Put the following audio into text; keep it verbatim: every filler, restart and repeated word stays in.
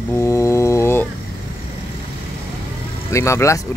Lima belas udah.